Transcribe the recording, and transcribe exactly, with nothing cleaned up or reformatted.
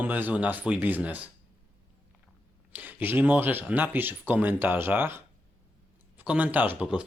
Pomysł na swój biznes. Jeśli możesz, napisz w komentarzach, w komentarzu po prostu.